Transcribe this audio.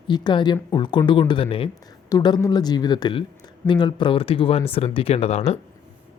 ഇക്കാര്യം ഉൾക്കൊണ്ടുകൊണ്ട് തന്നെ തുടർന്നുള്ള ജീവിതത്തിൽ നിങ്ങൾ പ്രവർത്തിക്കുവാൻ ശ്രദ്ധിക്കേണ്ടതാണ്.